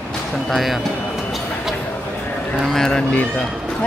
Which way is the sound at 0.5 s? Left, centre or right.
Centre.